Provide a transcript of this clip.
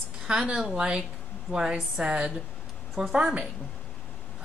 Kind of like what I said for farming.